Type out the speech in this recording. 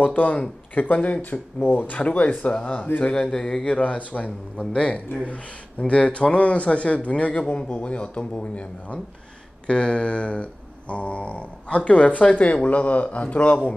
어떤 객관적인 뭐 자료가 있어야 저희가 이제 얘기를 할 수가 있는 건데, 이제 저는 사실 눈여겨본 부분이 어떤 부분이냐면 학교 웹사이트에 들어가 보면.